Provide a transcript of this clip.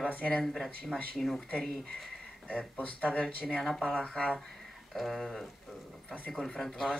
Vlastně jeden z bratří Mašínů, který postavil čin Jana Palacha, vlastně konfrontoval.